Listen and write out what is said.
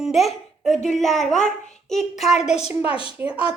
Ödüller var. İlk kardeşim başlıyor. At.